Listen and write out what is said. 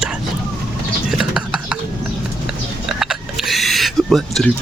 Bad trip.